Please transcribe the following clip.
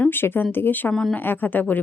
সেখান থেকে সামান্য এক হাতা পরিমাণ।